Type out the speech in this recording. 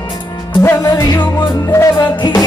And that you would never keep.